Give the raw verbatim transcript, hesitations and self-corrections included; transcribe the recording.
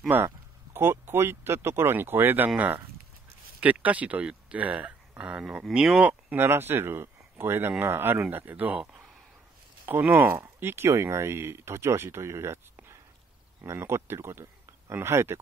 まあ、こ、こういったところに小枝が、結果枝といって、あの、実をならせる小枝があるんだけど、この勢いがいい徒長枝というやつが残ってること、あの、生えて